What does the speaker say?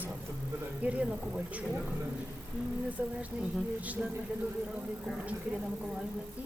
Ірина Ковальчук, незалежний член наглядової ради Ковальчук Ірина Миколаївна, і